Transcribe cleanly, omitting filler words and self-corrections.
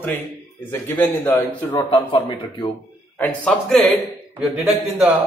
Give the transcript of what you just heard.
3 is a given in the institute of ton per meter cube, and subgrade you are deducting the